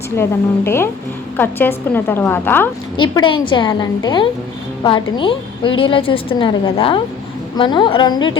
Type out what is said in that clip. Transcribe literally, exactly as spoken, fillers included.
ఏదైనా ఉంటే కట్ చేసుకున్న తర్వాత ఇప్పుడు ఏం చేయాలంటే వాటిని వీడియోలో చూస్తున్నారు కదా, మనం రెండింటి.